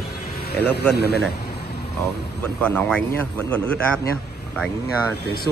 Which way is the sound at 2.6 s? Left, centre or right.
Centre.